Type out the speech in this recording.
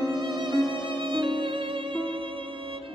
(no speech)